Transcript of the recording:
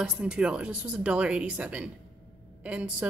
Less than $2. This was $1.87. And so